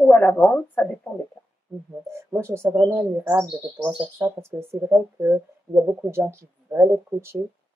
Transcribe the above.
Ou à la vente, ça dépend des cas. Moi, je trouve ça vraiment admirable de pouvoir faire ça parce que c'est vrai qu'il y a beaucoup de gens qui veulent être coachés.